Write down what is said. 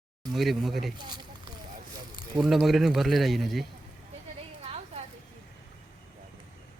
मगरी मगरी पूर्ण मगरीने भरलेलं आहे ही नदी.